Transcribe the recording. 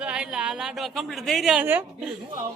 એટલે આ લાડવા કમ્પ્લીટ થઈ રહ્યા છે.